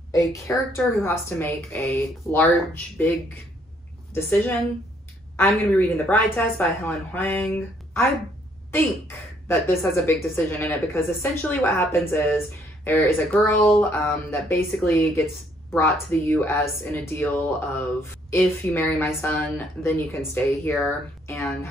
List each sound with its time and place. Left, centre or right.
0.1 s speech: centre
4.1 s speech: centre